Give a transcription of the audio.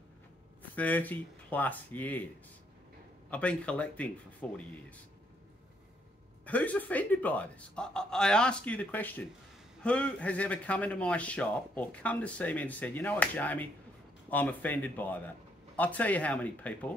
30 plus years. I've been collecting for 40 years. Who's offended by this? I ask you the question. Who has ever come into my shop or come to see me and said, you know what, Jamie, I'm offended by that? I'll tell you how many people.